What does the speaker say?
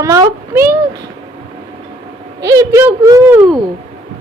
Mau pink. Ei Diogo.